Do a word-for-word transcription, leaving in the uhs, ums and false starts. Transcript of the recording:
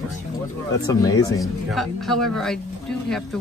That's amazing. Ho- However, I do have to.